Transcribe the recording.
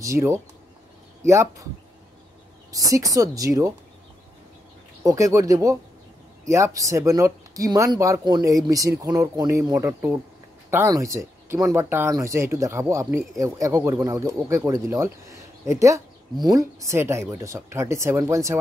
0, F6ত 0, okay কৰি দিব। F7ত কিমান বাৰ এই মেচিনখনৰ কণী মটৰটো টাৰ্ণ হৈছে, কিমান বাৰ টাৰ্ণ হৈছে সেইটো দেখাব। আপুনি একো কৰিব নালাগে, অ'কে কৰি দিলে হ'ল। এতিয়া মূল ছেট আহিব। এইটো চাওক, 37.7।